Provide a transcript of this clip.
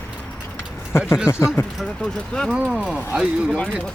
잘 지냈어? 잘 갔다 오셨어요? 어, 아니 여기.